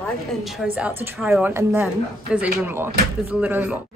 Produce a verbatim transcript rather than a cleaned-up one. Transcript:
And chose out to try on, and then there's even more. There's literally more.